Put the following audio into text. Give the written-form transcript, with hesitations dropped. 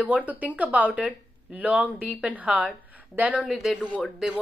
Want to think about it long, deep and hard, then only they